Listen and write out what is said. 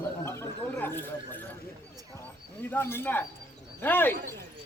அப்புறம் சொல்றேன். நீதான் முன்ன. டேய்.